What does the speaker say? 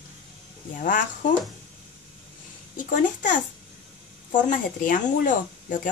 Y abajo. Y con estas formas de triángulo lo que